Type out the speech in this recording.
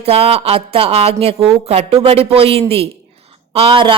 అత్త ఆజ్ఞకు కట్టుబడిపోయింది. ఆ.